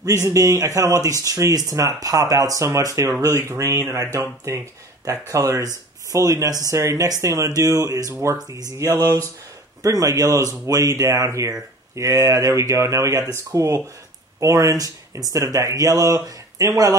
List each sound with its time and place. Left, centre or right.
0.0 s speech: right